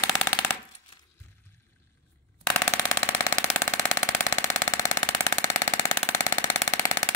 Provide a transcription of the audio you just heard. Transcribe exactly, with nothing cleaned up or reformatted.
(no speech)